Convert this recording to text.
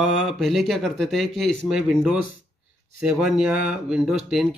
पहले क्या करते थे कि इसमें विंडोज़ 7 या विंडोज़ 10।